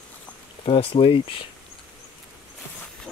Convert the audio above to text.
First leech.